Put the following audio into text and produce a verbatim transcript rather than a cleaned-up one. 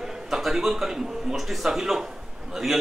तकरीबन करीब मोस्टली सभी लोग रियल।